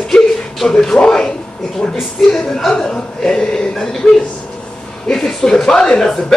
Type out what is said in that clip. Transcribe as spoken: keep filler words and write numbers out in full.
Kick to the groin, it will be still even under uh, ninety degrees. If it's to the body and that's the best.